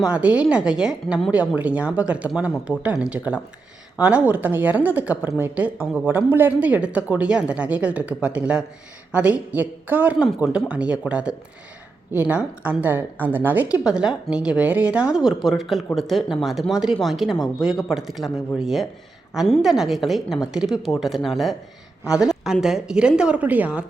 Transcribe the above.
அதே நகையை நம்முடைய அவங்களுடைய ஞாபகார்த்தமாக நம்ம போட்டு அணிஞ்சுக்கலாம். ஆனால் ஒருத்தங்க இறந்ததுக்கு அப்புறமேட்டு அவங்க உடம்புலேருந்து எடுத்தக்கூடிய அந்த நகைகள் இருக்குது பார்த்தீங்களா, அதை எக்காரணம் கொண்டும் அணியக்கூடாது. ஏன்னா அந்த அந்த நகைக்கு பதிலாக நீங்கள் வேறு ஏதாவது ஒரு பொருட்கள் கொடுத்து நம்ம அது மாதிரி வாங்கி நம்ம உபயோகப்படுத்திக்கலாமே ஒழிய, அந்த நகைகளை நம்ம திருப்பி போடுறதுனால அதில் அந்த இறந்தவர்களுடைய.